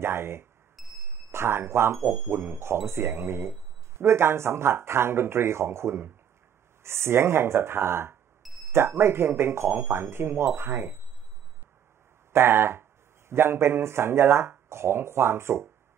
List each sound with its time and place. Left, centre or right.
0.0 s alarm: right
0.8 s a sound: centre
1.3 s speech: right
12.3 s speech: right